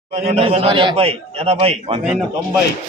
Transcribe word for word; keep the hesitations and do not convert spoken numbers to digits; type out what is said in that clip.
నూట ఇరవై, నూట డెబ్బై, ఎనభై, తొంభై.